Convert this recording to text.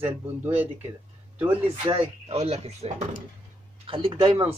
زي البندقية دي كده. تقول لي إزاي؟ أقول لك إزاي. خليك دايما.